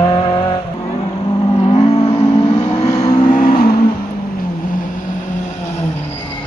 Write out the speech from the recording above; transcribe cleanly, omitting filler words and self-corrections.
(no speech)